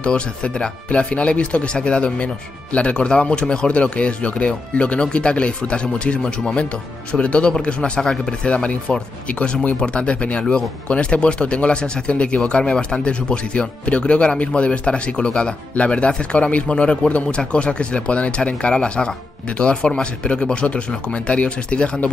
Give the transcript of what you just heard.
Etcétera, pero al final he visto que se ha quedado en menos. La recordaba mucho mejor de lo que es, yo creo, lo que no quita que la disfrutase muchísimo en su momento, sobre todo porque es una saga que precede a Marineford y cosas muy importantes venían luego. Con este puesto tengo la sensación de equivocarme bastante en su posición, pero creo que ahora mismo debe estar así colocada. La verdad es que ahora mismo no recuerdo muchas cosas que se le puedan echar en cara a la saga. De todas formas, espero que vosotros en los comentarios estéis dejando